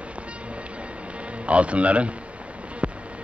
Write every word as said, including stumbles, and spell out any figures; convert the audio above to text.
Altınların?